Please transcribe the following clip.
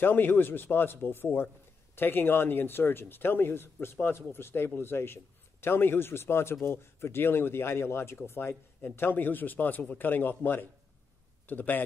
Tell me who is responsible for taking on the insurgents. Tell me who's responsible for stabilization. Tell me who's responsible for dealing with the ideological fight, and tell me who's responsible for cutting off money to the bad.